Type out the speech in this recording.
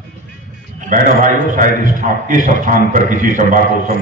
बहनों भाइयों, शायद इस स्थान पर किसी सभा को।